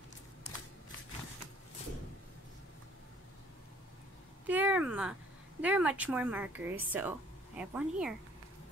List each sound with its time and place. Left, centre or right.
4.5 s speech: centre